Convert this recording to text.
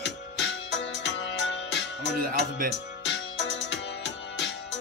I'm gonna do the alphabet.